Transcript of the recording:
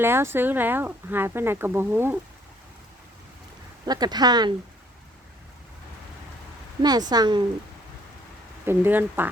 แล้วซื้อแล้ว หายไปไหนก็บ่ฮู้ แล้วก็ถ่าน แม่สั่งเป๋นเดือนป๋า